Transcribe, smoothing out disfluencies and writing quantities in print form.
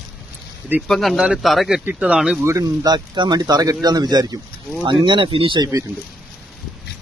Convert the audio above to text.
ഇതിപ്പം കണ്ടാൽ തറ കെട്ടിട്ടതാണ്, വീട് ഉണ്ടാക്കാൻ വേണ്ടി തറ കെട്ടിട്ടാന്ന് വിചാരിക്കും. അങ്ങനെ ഫിനിഷ് ആയി പോയിട്ടുണ്ട്.